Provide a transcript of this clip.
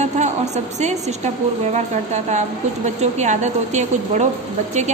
था और सबसे शिष्टापूर्वक व्यवहार करता था। अब कुछ बच्चों की आदत होती है, कुछ बड़ों बच्चे क्या।